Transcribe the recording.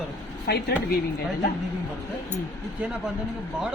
Five thread weaving ಇದೆಲ್ಲ. Weaving ಬರುತ್ತೆ. ಇದಕ್ಕೇನಪ್ಪ ಅಂದ್ರೆ ನಿಮಗೆ ಬಾರ್ಡರ್.